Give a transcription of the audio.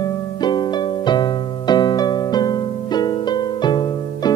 (no speech)